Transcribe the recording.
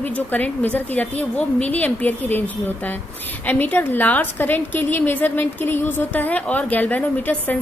भी जो current measure की जाती है वो मिली एम्पियर की रेंज में होता है। Ammeter large current के लिए मेजरमेंट के लिए यूज होता है और गैल्वेनोमीटर